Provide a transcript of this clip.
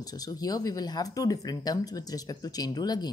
So here we will have two different terms with respect to chain rule again.